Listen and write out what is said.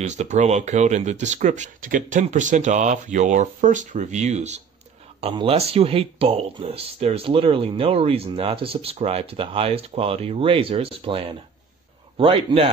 Use the promo code in the description to get 10% off your first reviews. Unless you hate baldness, there's literally no reason not to subscribe to the highest quality razors plan. Right now.